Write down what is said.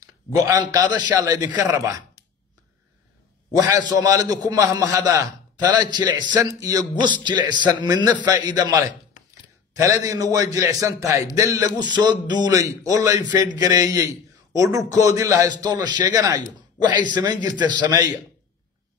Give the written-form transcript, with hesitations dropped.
Go'aan qaadashaa laydinka rabaa. Waxaa Soomaalidu ku mahmahadaa: tala jilicsan iyo gus jilicsan midna faa'iide ma leh. Taladiinnu way jilicsan tahay. Dal lagu soo duulay oo la infeedgareeyey oo dhulkoodii la haystoo la sheeganayo, waxay samayn jirtay sameeya.